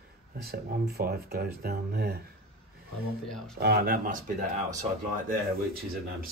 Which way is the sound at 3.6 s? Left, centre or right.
Right.